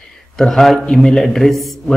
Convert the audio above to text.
तर हा ईमेल ॲड्रेसवर.